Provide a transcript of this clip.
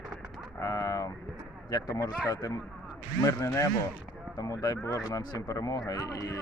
Як то можу сказати, мирне небо. Тому дай Боже нам всім перемоги. І